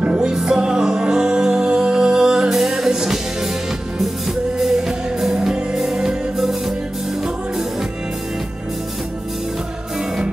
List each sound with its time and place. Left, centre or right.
0.0 s music: right
0.3 s music: centre
2.5 s music: centre
4.6 s music: centre